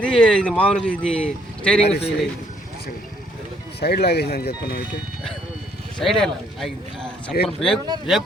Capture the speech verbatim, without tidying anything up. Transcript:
ఇది మామూలుగా ఇది స్టీరింగ్ ఫెయిల్ అయింది. సైడ్ లాగేసిందని చెప్తున్నావు అయితే. సైడ్ అయినా చెప్పండి, బ్రేక్ బ్రేక్.